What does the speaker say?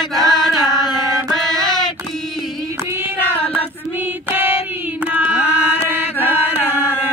घर बैठी बीरा लक्ष्मी तेरी नार घर।